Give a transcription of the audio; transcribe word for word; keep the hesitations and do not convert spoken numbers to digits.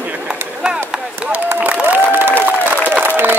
Clap, guys, clap.